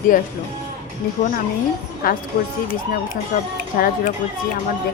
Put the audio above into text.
দিয়ে আসলো। দেখুন আমি কাজ করছি, বিছনা গুছনা সব ঝাড়াঝুড়া করছি। আমার।